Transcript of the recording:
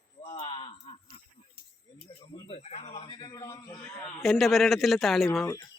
എന്റെ പെരടത്തിലെ താളിമാവ്.